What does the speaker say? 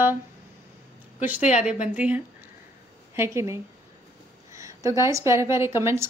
कुछ तो यादें बनती हैं, है कि नहीं? तो गाइस प्यारे प्यारे कमेंट्स।